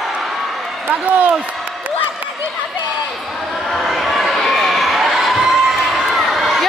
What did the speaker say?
Bagus. Kuat lagi, Nafi.